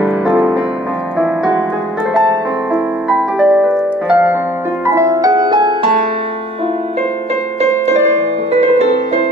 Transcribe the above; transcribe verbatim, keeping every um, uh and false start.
(no speech)